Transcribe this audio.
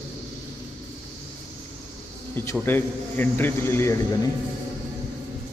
ही छोटे एंट्री दिलेली या ठिकाणी.